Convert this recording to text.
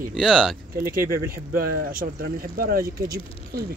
ياك. كاين اللي كيبيع بالحبه 10 دراهم الحبة، راه كتجيب.